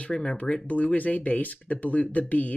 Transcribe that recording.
Remember it, blue is a base, the B.